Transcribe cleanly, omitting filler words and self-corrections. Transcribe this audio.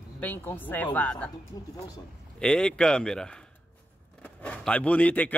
Bem conservada. Ei, câmera. Tá bonita, hein, câmera?